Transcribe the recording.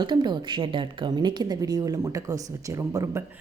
Welcome to Akshaya.com. இன்றைக்கி இந்த வீடியோவில் முட்டைக்கோஸ் வச்சு ரொம்ப ரொம்ப